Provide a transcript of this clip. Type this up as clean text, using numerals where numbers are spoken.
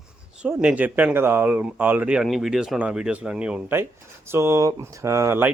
So నేను చెప్పాను కదా ఆల్రెడీ అన్ని వీడియోస్లో, నా వీడియోస్లో అన్నీ ఉంటాయి. So light.